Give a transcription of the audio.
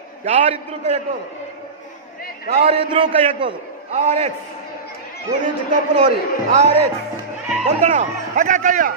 ಯಾರಿದ್ರು ಕೈ ಹಾಕೋದು, ಯಾರಿದ್ರು ಕೈ ಹಾಕೋದು. RX Puri ಚಿಕ್ಕಪ್ಪನವರಿ RX ಬಂದಣ ಹಾಕ ಕೈಯ.